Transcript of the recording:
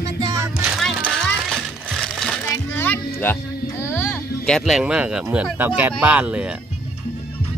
มันจะไหม้เกิน แรงเกิน เหรอ เออ แก๊สแรงมากอะเหมือนเตาแก๊สบ้านเลยอะ